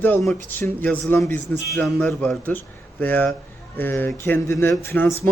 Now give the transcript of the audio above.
Almak için yazılan business planlar vardır veya kendine finansman.